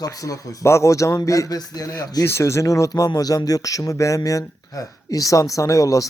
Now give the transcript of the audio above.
Kapısına koysun. Bak hocamın Her besleyene yakışır. bir sözünü unutmam hocam diyor, kuşumu beğenmeyen insan sana yollasın.